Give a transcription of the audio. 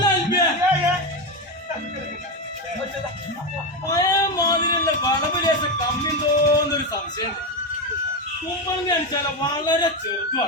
പഴയ മാതിരിയുള്ള വളവ് ലേശം കമ്മിണ്ടോന്നൊരു സംശയമുണ്ട്. കുമ്പളങ്ങ അടിച്ചാല വളരെ ചെറുതുമാണ്.